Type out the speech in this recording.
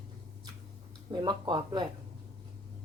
มีมะกอกด้วย